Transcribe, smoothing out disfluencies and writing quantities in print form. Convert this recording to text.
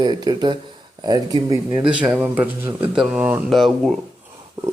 വെച്ചിട്ട് ആയിരിക്കും പിന്നീട് ക്ഷേമ പെൻഷൻ വിതരണം ഉണ്ടാവുകയുള്ളൂ.